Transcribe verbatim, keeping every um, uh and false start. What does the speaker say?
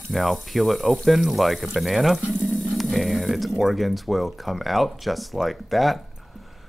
Now peel it open like a banana, and its organs will come out just like that.